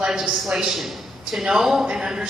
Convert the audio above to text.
Legislation, to know and understand.